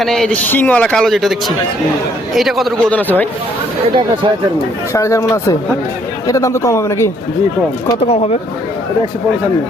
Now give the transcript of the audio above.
এখানে এই যে শিংওয়ালা কালো যেটা দেখছি, এটা কতটুকু ওজন আছে ভাই? এটা আপনার 4.5 মণ। 4.5 মণ আছে। এটার দাম তো কম হবে নাকি? জি, কম। কত কম হবে? এটা 155।